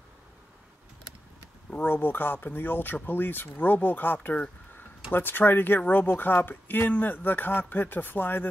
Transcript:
RoboCop and the Ultra Police Robocopter. Let's try to get RoboCop in the cockpit to fly